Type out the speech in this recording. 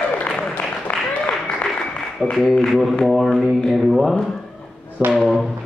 Okay, good morning everyone. So.